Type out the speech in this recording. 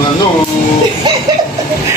No.